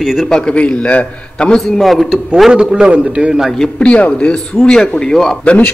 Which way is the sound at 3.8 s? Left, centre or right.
Left.